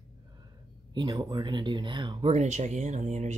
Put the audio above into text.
You know what we're going to do now? We're going to check in on the energy.